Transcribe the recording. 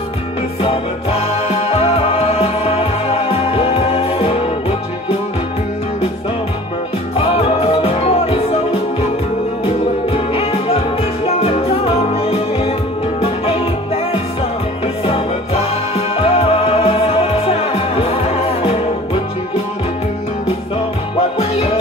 It's summertime. Oh, what you gonna do this summer? Oh, the water's so cool, and the fish are jumping. Ain't that something? It's summertime. Oh, summertime. What you gonna do this summer? What will you